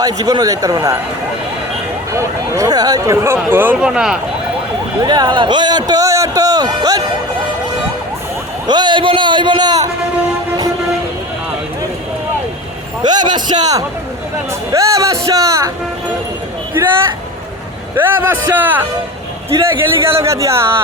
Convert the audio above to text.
জীবনও যাইতে পারবো না। ওই অটো, ওই অটো, ওই আইব না, আইব না। এ বাদশা, এ বাদশা, কিরে, এ বাদশা, কিরে গেলি গেল গাদিয়া।